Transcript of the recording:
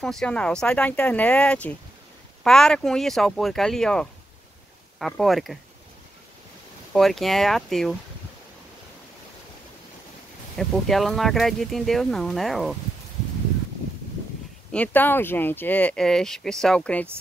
Funcional. Sai da internet. Para com isso, ó, o porco ali, ó. A porca. Porquinha é ateu. É porque ela não acredita em Deus não, né, ó. Então, gente, esse pessoal crente.